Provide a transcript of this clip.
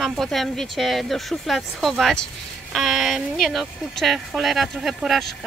Mam potem, wiecie, do szuflad schować. Nie no, kurczę, cholera, trochę porażka.